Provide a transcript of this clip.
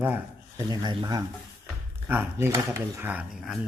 ว่าเป็นยังไงบ้าง นี่ก็จะเป็นถ่านอีกอัน